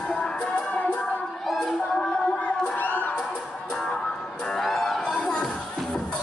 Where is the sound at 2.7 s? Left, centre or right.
Left.